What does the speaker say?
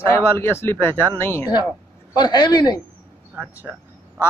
साहिवाल की असली पहचान नहीं है। हाँ, और है भी नहीं। अच्छा।